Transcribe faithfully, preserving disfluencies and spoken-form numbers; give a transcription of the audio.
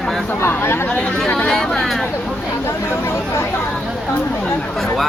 สว่าง ที่เราให้มา แต่ว่า